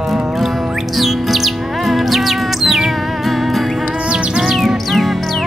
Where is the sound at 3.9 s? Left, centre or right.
Right.